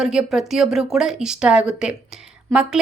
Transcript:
ಅವ್ರಿಗೆ ಪ್ರತಿಯೊಬ್ಬರು ಕೂಡ ಇಷ್ಟ ಆಗುತ್ತೆ. ಮಕ್ಕಳು.